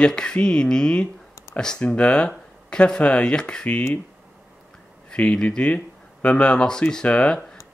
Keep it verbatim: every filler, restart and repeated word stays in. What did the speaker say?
Yəkfini əslində kəfə yəkfi feilidir və mənası isə.